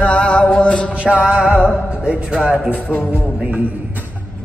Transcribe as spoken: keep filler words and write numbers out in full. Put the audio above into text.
I was a child, they tried to fool me.